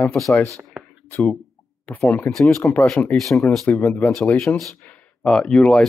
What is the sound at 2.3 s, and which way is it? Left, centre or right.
A man's voice, centre.